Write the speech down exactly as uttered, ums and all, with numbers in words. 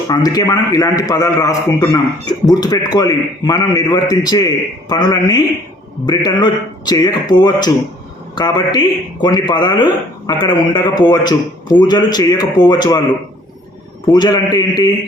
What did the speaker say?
అందుకే మనం ఇలాంటి పదాలు రాసుకుంటున్నాం. గుర్తుపెట్టుకోవాలి, మనం నిర్వర్తించే పనులన్నీ బ్రిటన్లో చేయకపోవచ్చు. కాబట్టి కొన్ని పదాలు అక్కడ ఉండకపోవచ్చు. పూజలు చేయకపోవచ్చు వాళ్ళు. పూజలు అంటే ఏంటి?